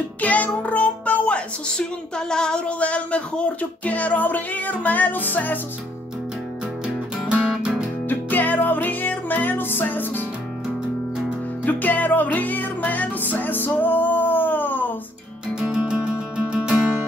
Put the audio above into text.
Yo quiero un rompehuesos y un taladro del mejor. Yo quiero abrirme los sesos. Yo quiero abrirme los sesos. Yo quiero abrirme los sesos.